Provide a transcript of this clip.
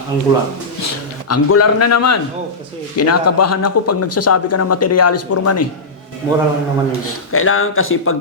Angular. Angular na naman. Oh, kasi Kinakabahan ako pag nagsasabi ka ng materialis, Purman eh. Mura lang naman yun. Kailangan kasi pag